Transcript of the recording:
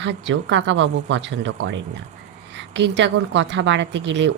সাহায্য কাকাবাবু পছন্দ করেন না, কিন্তু এখন কথা বাড়াতে গেলে।